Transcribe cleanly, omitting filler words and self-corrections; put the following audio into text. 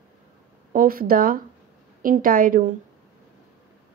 of the entire room.